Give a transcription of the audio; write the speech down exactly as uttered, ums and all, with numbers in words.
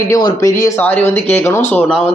ஒரு பெரிய சாரி வந்து கேட்கணும். ஸோ நான் வந்து.